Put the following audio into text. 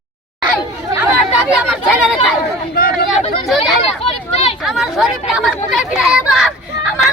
আমার দাবি আমার ছেলেরে চাই, আমি আর কিচ্ছু চাই না। আমার শরীরটা আমার বুকে ফিরাইয়া দাও আমার।